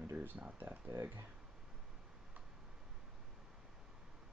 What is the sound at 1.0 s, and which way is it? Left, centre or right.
Speech, right.